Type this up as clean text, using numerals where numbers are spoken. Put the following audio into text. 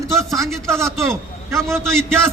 तो सांगितला जातो, त्यामुळे तो इतिहास.